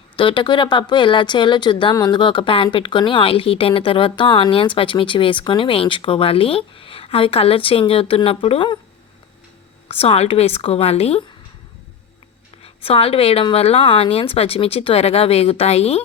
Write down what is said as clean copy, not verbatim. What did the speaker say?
తోటకూర పప్పు ఎలా చేయాలో చూద్దాం. ముందుగా ఒక ప్యాన్ పెట్టుకొని ఆయిల్ హీట్ అయిన తర్వాత ఆనియన్స్, పచ్చిమిర్చి వేసుకొని వేయించుకోవాలి. అవి కలర్ చేంజ్ అవుతున్నప్పుడు సాల్ట్ వేసుకోవాలి. సాల్ట్ వేయడం వల్ల ఆనియన్స్, పచ్చిమిర్చి త్వరగా వేగుతాయి.